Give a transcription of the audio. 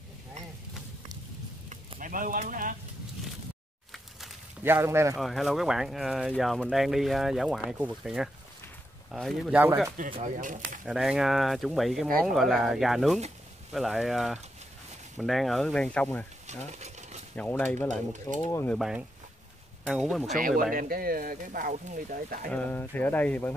Mày bơi qua luôn hả? Giao trong đây nè. Rồi, hello các bạn, giờ mình đang đi dã ngoại khu vực này nha. Ở dưới Bình Phước á. Đang chuẩn bị cái món gọi là gà nướng. Với lại mình đang ở ven sông nè. Đó. Nhậu ở đây với lại một số người bạn, ăn uống với một số người bạn. Đem cái bao xuống đi tới trải. Thì ở đây thì bạn.